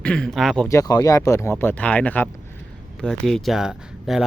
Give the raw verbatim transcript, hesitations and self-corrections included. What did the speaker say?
อ่าผมจะขออนุญาตเปิดหัวเปิดท้ายนะครับ เพื่อที่จะได้รับ